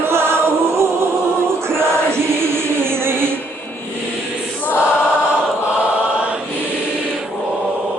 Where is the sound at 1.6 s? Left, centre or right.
Right.